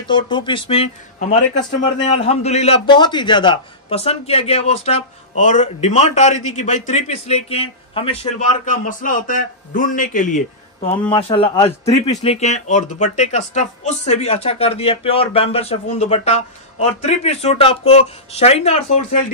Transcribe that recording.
तो 2 पीस में हमारे कस्टमर ने अल्हम्दुलिल्लाह बहुत ही ज्यादा पसंद किया गया वो स्टफ, और डिमांड आ रही थी कि भाई 3 पीस लेके हमें शलवार का मसला होता है ढूंढने के लिए, तो हम माशाल्लाह आज 3 पीस लेके आए और दुपट्टे का स्टफ उससे भी अच्छा कर दिया, प्योर बैम्बर शिफॉन दुपट्टा और 3 पीस सूट आपको शाहीन आर्ट्स होलसेल।